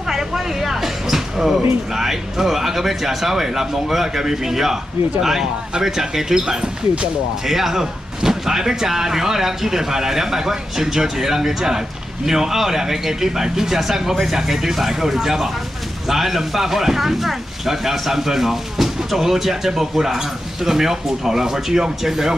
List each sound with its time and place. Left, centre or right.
0.1 s a sound: centre
2.0 s speech: centre
7.4 s speech: centre